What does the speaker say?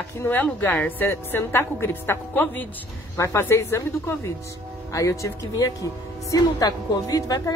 Aqui não é lugar, você não tá com gripe, você tá com Covid. Vai fazer exame do Covid. Aí eu tive que vir aqui. Se não tá com Covid, vai pegar.